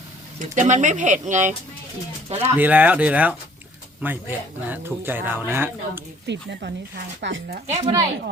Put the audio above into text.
แต่มันไม่เผ็ดไง ดีแล้วดีแล้ว ไม่เผ็ดนะฮะถูกใจเรานะฮะ ติดนะตอนนี้ทางตันแล้ว แก้บ่ได้